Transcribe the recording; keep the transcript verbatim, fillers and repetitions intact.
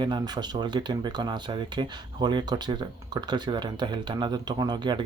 ನಾನು ಫಸ್ಟ್ ಹೋಳಿಗೆ ತಿನ್ನಬೇಕು ಅನ್ನೋ ಆಸೆ, ಅದಕ್ಕೆ ಹೋಳಿಗೆ ಕೊಡ್ಸಿದ ಕೊಟ್ಟು ಕಳಿಸಿದ್ದಾರೆ ಅಂತ ಹೇಳ್ತಾನೆ. ಅದನ್ನು ತೊಗೊಂಡೋಗಿ ಅಡುಗೆ.